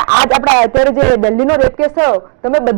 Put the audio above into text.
આજ આપણા અત્યારે જે દિલ્હીનો રેપ કેસ થયો, તમે.